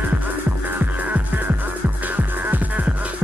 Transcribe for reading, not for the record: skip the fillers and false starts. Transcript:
(no speech)